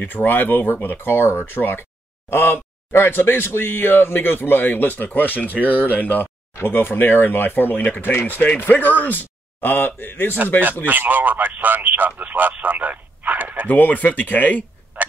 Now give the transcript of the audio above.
You drive over it with a car or a truck. All right, so basically, let me go through my list of questions here, and we'll go from there. And my formerly nicotine-stained fingers. This is basically... That same lower my son shot this last Sunday. The one with 50K?